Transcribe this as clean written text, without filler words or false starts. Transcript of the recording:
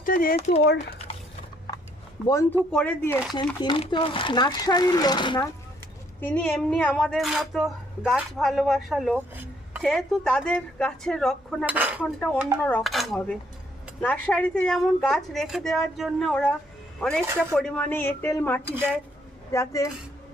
যেহেতু ওর বন্ধু করে দিয়েছেন, তিনি তো নার্সারির লোক না, তিনি এমনি আমাদের মতো গাছ ভালোবাসা লোক, সেহেতু তাদের গাছের রক্ষণাবেক্ষণটা অন্য রকম হবে। নার্সারিতে যেমন গাছ রেখে দেওয়ার জন্য ওরা অনেকটা পরিমাণে এঁটেল মাটি দেয় যাতে